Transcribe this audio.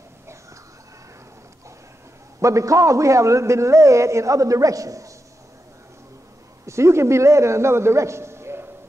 But because we have been led in other directions. You see, you can be led in another direction.